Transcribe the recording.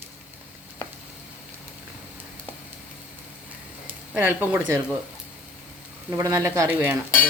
ഒരല്പം കൂടെ ചേർക്കുക. ഇവിടെ നല്ല കറി വേണം.